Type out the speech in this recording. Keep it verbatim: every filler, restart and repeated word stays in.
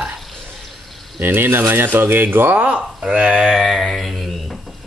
Ini namanya toge goreng.